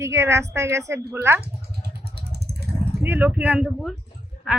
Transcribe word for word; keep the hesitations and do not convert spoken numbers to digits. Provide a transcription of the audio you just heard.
দিকে রাস্তায় গেছে ঢোলা দিয়ে লক্ষ্মীকান্তপুর। আর।